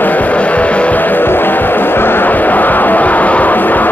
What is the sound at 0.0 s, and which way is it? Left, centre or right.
Music, left.